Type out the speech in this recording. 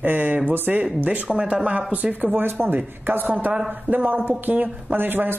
Você deixa o comentário o mais rápido possível que eu vou responder. Caso contrário, demora um pouquinho, mas a gente vai responder.